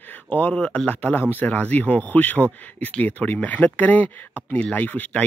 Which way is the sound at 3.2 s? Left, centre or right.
Left.